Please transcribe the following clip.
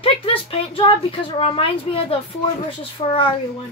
I picked this paint job because it reminds me of the Ford versus Ferrari one.